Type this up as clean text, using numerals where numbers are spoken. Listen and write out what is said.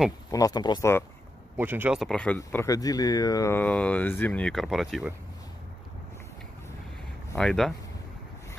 Ну, у нас там просто очень часто проходили зимние корпоративы. Айда.